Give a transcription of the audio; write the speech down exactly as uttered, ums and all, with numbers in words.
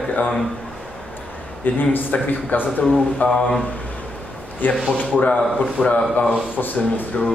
Um, jedním z takových ukazatelů um, je podpora, podpora uh, fosilních zdrojů.